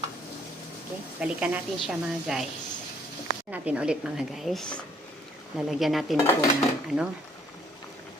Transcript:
Okay, balikan natin siya, mga guys. Natin ulit, mga guys. Lalagyan natin po ng ano,